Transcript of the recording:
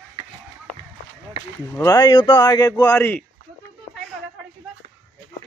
भाई यूं तो आगे कुआरी।